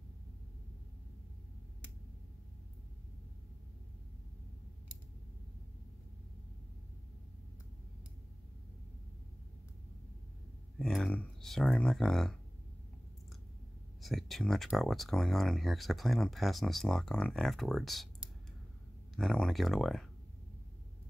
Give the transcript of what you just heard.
And sorry, I'm not going to say too much about what's going on in here because I plan on passing this lock on afterwards. And I don't want to give it away.